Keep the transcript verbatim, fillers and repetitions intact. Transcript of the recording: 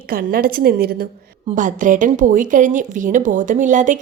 കണ്ണടച്ച് നിന്നിരുന്നു. ഭദ്രേട്ടൻ പോയി കഴിഞ്ഞ് വീണ് ബോധമില്ലാതെ.